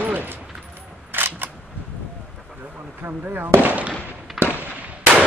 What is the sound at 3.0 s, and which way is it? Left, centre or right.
Speech, right.